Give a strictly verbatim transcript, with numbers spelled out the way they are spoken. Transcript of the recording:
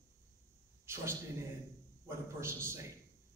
Trusting in what a person say.